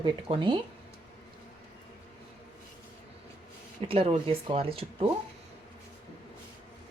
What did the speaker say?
పెట్టుకొని ఇట్లా రోల్ చేసుకోవాలి చుట్టూ.